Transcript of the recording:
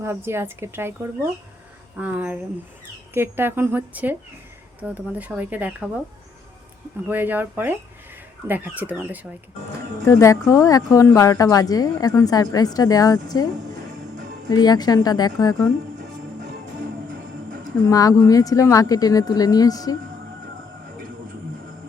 ভাবছি আজকে ট্রাই করব। আর কেকটা এখন হচ্ছে, তো তোমাদের সবাইকে দেখাবো, হয়ে যাওয়ার পরে দেখাচ্ছি তোমাদের সবাইকে। তো দেখো এখন 12টা বাজে, এখন সারপ্রাইজটা দেওয়া হচ্ছে। রিয়াকশানটা দেখো এখন। মা ঘুমিয়েছিল, মাকে টেনে তুলে নিয়ে এসেছি।